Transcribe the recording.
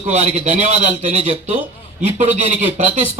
వారికి ధన్యవాదాలు తెలియజెప్తూ ఇప్పుడు దీనికి.